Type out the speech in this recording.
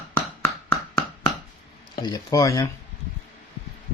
ละเอียดพอยัง